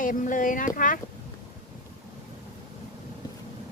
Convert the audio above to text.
ต็มเลยนะคะ